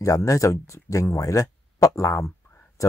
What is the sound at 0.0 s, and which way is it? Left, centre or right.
Speech, left.